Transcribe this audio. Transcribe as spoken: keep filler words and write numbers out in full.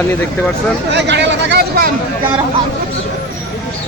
দেখতে পাচ্ছেন।